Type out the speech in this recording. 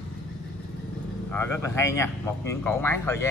Rất là hay nha, một những cỗ máy thời gian.